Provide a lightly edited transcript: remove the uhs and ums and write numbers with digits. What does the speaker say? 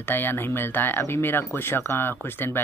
है या नहीं मिलता है। अभी मेरा कुछ दिन पहले।